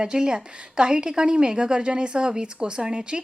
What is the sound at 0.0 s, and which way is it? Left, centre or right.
A woman's voice, right.